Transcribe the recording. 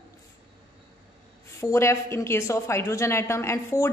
4f in case of hydrogen atom and 4d.